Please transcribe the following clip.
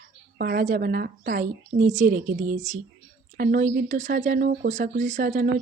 পারা যাবে না, তাই নিচে রেখে দিয়েছি। আর নৈবেদ্য সাজানো, কোষাকুষি সাজানো।